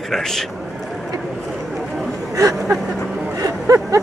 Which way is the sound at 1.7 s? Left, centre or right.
Centre.